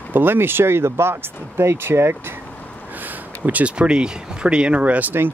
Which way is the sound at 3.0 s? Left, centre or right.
Right.